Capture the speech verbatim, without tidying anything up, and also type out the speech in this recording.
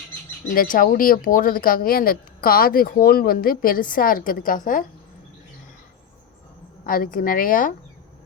இந்த சவுடியை போடுறதுக்காகவே அந்த காது ஹோல் வந்து பெருசாக இருக்கிறதுக்காக அதுக்கு நிறையா.